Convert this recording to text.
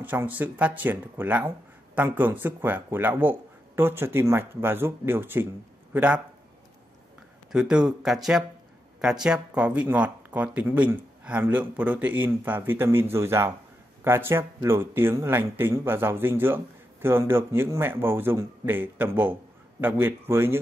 Trong sự phát triển của não, tăng cường sức khỏe của não bộ, tốt cho tim mạch và giúp điều chỉnh huyết áp. Thứ tư, cá chép. Cá chép có vị ngọt, có tính bình, hàm lượng protein và vitamin dồi dào. Cá chép nổi tiếng lành tính và giàu dinh dưỡng, thường được những mẹ bầu dùng để tẩm bổ, đặc biệt với những.